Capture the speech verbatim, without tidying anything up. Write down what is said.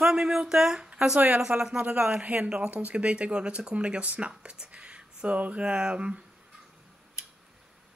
Fram emot det. Han sa i alla fall att när det väl händer att de ska byta golvet så kommer det gå snabbt. För um,